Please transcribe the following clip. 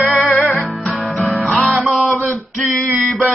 I'm off the deep.